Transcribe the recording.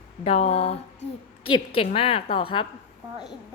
ดอ กิจ กิจเก่งมากต่อครับ ดออิด